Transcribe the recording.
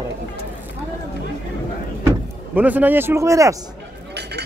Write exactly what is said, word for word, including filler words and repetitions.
Bunisini necha pul qilib beryapsiz?